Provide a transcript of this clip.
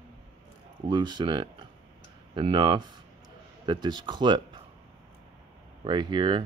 Loosen it enough that this clip right here.